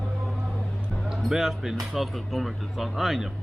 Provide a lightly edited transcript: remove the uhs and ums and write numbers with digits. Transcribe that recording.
Beyaz peynir, salatalık, domates falan aynı.